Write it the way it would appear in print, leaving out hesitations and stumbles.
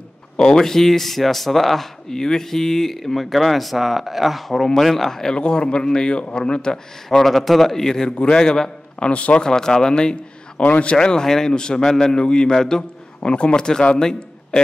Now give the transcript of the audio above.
Oo wixii siyaasado ah iyo wixii, ma garanaysaa, ah horumarin ah ee lagu horumarinayo horumarinta xoolodhaqatada iyo reer guraagaba aanu soo kala qaadanay, oonan jecel lahayna inuu Somaliland noogu yimaado, oonu ku marti qaadnay.